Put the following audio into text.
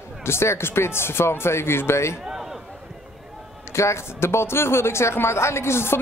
De sterke spits van VVSB krijgt de bal terug, wilde ik zeggen. Maar uiteindelijk is het Van